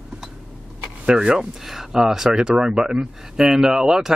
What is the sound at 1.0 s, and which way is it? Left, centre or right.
Speech, centre.